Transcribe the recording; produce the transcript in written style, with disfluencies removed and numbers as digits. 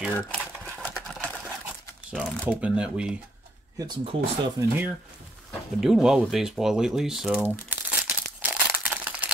Here. So I'm hoping that we hit some cool stuff in here. Been doing well with baseball lately, so.